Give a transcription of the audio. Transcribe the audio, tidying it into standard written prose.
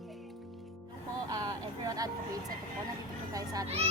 Hello po, everyone advocates, ito po, nandito po tayo sa ating